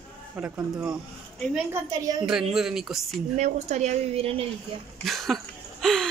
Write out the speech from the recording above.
Para cuando A mí me encantaría vivir, renueve mi cocina. Me gustaría vivir en el Ikea.